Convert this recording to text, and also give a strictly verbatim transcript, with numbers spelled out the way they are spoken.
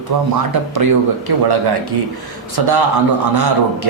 ಅಥವಾ ಮಾಟ ಪ್ರಯೋಗಕ್ಕೆ ಒಳಗಾಗಿ ಸದಾ ಅನು ಅನಾರೋಗ್ಯ.